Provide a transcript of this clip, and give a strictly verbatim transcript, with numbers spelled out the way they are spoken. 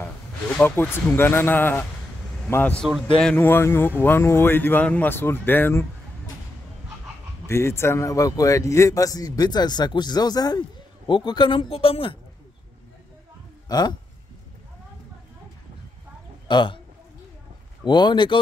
Bako tsidungana na masoldenu wanu wanu wedi wanu masoldenu betsa na bako adi eh basi betsa sakoshi zao zavi oko kana mkoba mwa ah ah waone.